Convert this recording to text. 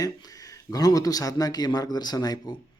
ઘણું બધું સાધનાકીય માર્ગદર્શન આપ્યું.